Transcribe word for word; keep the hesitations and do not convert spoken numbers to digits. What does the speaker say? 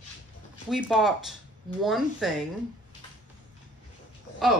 We bought one thing. Oh,